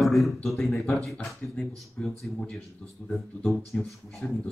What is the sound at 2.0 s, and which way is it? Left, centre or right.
Speech, centre.